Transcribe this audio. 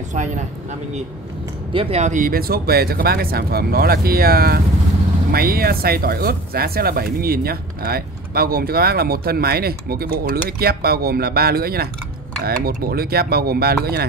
Xoay như này, 50.000. Tiếp theo thì bên shop về cho các bác cái sản phẩm đó là cái máy xay tỏi ớt, giá sẽ là 70.000 nhá. Đấy, bao gồm cho các bác là một thân máy này, một cái bộ lưỡi kép bao gồm là ba lưỡi như này. Đấy, một bộ lưỡi kép bao gồm ba lưỡi như này.